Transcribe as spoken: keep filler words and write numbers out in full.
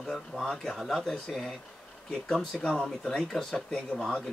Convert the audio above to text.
मगर वहाँ के हालात ऐसे हैं कि कम से कम हम इतना ही कर सकते हैं कि वहाँ के।